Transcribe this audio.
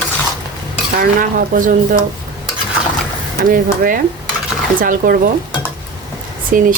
আর না হওয়া পর্যন্ত আমি এভাবে জাল করব। চিনি।